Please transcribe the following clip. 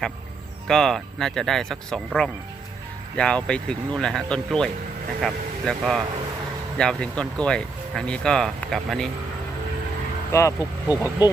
ครับ ก็น่าจะได้สัก2ร่อง ยาวไปถึงนู่นแหละฮะต้นกล้วยนะครับ แล้วก็ ยาวไปถึงต้นกล้วย ทางนี้ก็กลับมานี้ ก็ปลูกผักบุ้ง